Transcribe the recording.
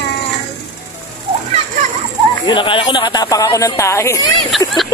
Yun, akala ko nakatapak ako ng tae.